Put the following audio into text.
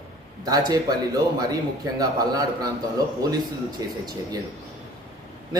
దాచేపల్లిలో, మరీ ముఖ్యంగా పల్నాడు ప్రాంతంలో పోలీసులు చేసే చర్యలు.